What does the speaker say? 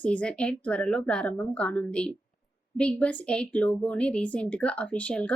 Season 8 త్వరలో ప్రారంభం కానుంది. బిగ్ బాస్ 8 లోగోని రీసెంట్గా అఫీషియల్గా.